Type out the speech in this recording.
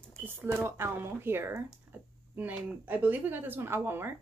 This little Elmo here. And I believe we got this one at Walmart.